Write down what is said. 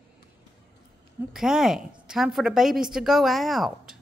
Okay, time for the babies to go out.